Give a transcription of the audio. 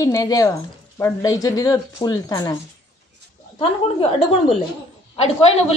ने देवा, पर डईचो दीदो फुल थाने। थाने कुण क्यो? अडे कुण बोले? अडे कोई न बोले।